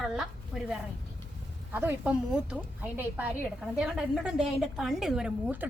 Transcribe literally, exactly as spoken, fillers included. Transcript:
ഉള്ള ഒരു വെറൈറ്റി. അതും ഇപ്പം മൂത്തു. അതിന്റെ ഇപ്പം അരി എടുക്കണം. ദേ കണ്ടോ, എന്നിട്ടും ദേ അതിന്റെ തണ്ട് ഇതുവരെ മൂത്തിട്ടില്ല.